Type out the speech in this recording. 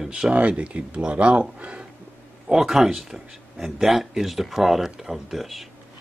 Inside, they keep blood out, all kinds of things. And that is the product of this.